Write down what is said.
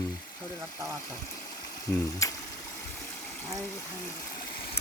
절에 갔다 와서. 아이고, 다 먹었다.